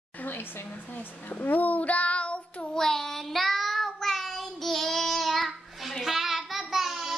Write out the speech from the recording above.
I'm not you sing this, now you sit down. Rudolph the red-nosed reindeer have a